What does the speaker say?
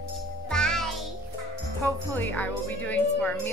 Bye. Hopefully I will be doing some more.